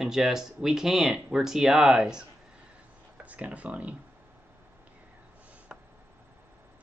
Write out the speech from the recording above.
In jest, we can't. We're TIs. It's kind of funny.